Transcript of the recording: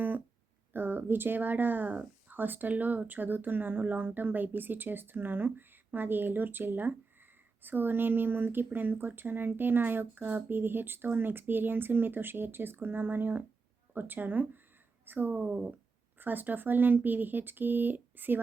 విజయవాడ హాస్టల్లో చదువుతున్నాను. Long term BiPC చేస్తున్నాను. మాది ఏలూరు జిల్లా. సో నేను మీ ముందుకు ఇప్పుడు ఎందుకు వచ్చానంటే, నా యొక్క పీవీహెచ్తో ఉన్న ఎక్స్పీరియన్స్ని మీతో షేర్ చేసుకుందామని వచ్చాను. So first of all నేను పీవీహెచ్కి శివ.